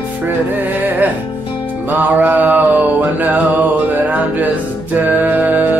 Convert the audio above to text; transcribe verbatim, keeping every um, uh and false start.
Pretty. Tomorrow I know that I'm just dirt.